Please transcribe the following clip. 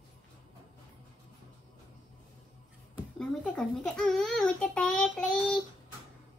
មើលមួយទៀតកូនមួយទៀតមួយទៀតទេ please។